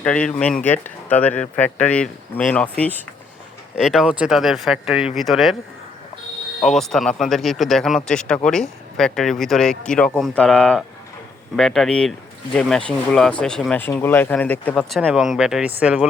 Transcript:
ফ্যাক্টরির main gate, তাদের ফ্যাক্টরির মেইন অফিস। এটা হচ্ছে তাদের ফ্যাক্টরির ভিতরের অবস্থান। আপনাদেরকে একটু দেখানোর চেষ্টা করি ফ্যাক্টরির ভিতরে কি রকম তারা ব্যাটারির যে মেশিনগুলো আছে সেই মেশিনগুলো এখানে দেখতে পাচ্ছেন এবং ব্যাটারির সেলগুলো।